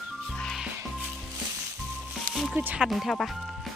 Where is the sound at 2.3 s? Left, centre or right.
Centre.